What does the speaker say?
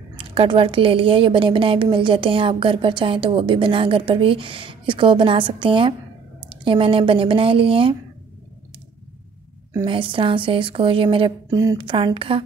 Cut work ले लिया है। ये बने बनाए भी मिल जाते हैं, आप घर पर चाहें तो वो भी बना, घर पर भी इसको बना सकते हैं। ये मैंने बने बनाए लिए हैं। मैं इस तरह से इसको, ये मेरे फ्रंट का।